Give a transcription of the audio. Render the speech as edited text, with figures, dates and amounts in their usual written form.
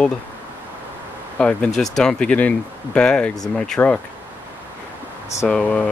I've been just dumping it in bags in my truck. So.